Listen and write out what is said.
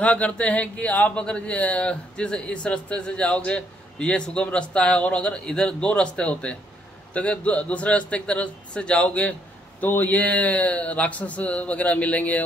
कहा करते हैं कि आप अगर जिस इस रास्ते से जाओगे ये सुगम रास्ता है, और अगर इधर दो रास्ते होते हैं तो अगर दूसरे रास्ते की तरफ से जाओगे तो ये राक्षस वगैरह मिलेंगे।